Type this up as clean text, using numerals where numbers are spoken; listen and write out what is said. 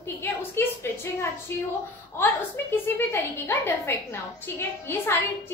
ठीक है, उसकी स्टिचिंग अच्छी हो और उसमें किसी भी तरीके का डिफेक्ट ना हो, ठीक है। ये सारी